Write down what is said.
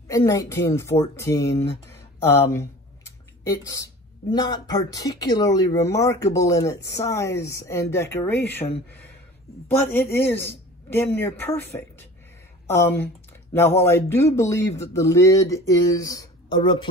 In 1914. It's not particularly remarkable in its size and decoration, but it is damn near perfect. Now, while I do believe that the lid is a replacement,